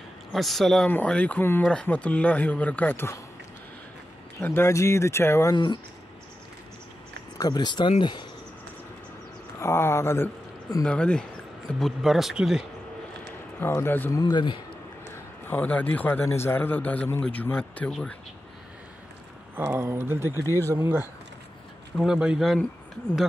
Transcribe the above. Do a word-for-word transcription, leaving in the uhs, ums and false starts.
السلام علیکم ورحمت الله وبرکاته. دا جی د چایوان قبرستان دی، هغه دغه دی د بت پرستو دی، او دا زمونږ دی، او دا دی خوا د نظاره ده، او دا زمونږ جومات دی وګورئ. او دلته کې ډېر زمونږ وروڼه بایګان.